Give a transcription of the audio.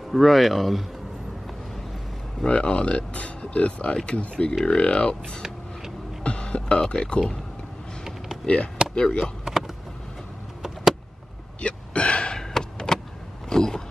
Right on it, if I can figure it out. Okay, cool. Yeah, there we go. Yep. Ooh.